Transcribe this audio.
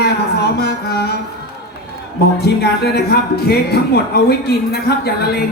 ขอซ้อมมากครับ บอกทีมงานด้วยนะครับ เค้กทั้งหมดเอาไว้กินนะครับ อย่าละเลง